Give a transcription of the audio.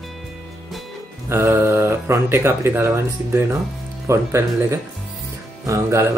Front එක අපිට ගලවන්න සිද්ධ වෙනවා. ෆ්‍රොන්ට් පැනල් එක ගලවලා.